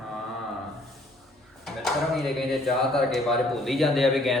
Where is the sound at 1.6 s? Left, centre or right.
Centre.